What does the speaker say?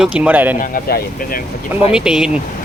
กินบ่ได้เลยนี่ นั่งกับใจเป็นยัง มันบ่มีตีน